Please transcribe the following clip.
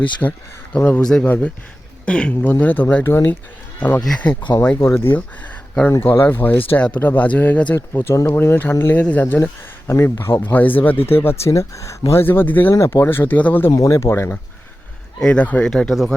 পরিষ্কার, তোমরা বুঝতেই পারবে। বন্ধুরা, তোমরা একটুখানি আমাকে ক্ষমাই করে দিও, কারণ গলার ভয়েসটা এতটা বাজে হয়ে গেছে, প্রচণ্ড পরিমাণে ঠান্ডা লেগেছে, যার জন্য আমি ভয়েস এবার দিতেও পারছি না। ভয়েস এবার দিতে গেলে না পরে সত্যি কথা বলতে মনে পড়ে না। এই দেখো, এটা একটা দোকান।